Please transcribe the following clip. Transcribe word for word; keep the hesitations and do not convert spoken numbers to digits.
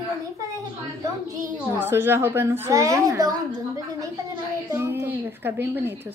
Nem fazer redondinho, ó. Não suja a roupa, não suja Já é nada. Redondo, não precisa nem fazer mais redondo. É, vai ficar bem bonito.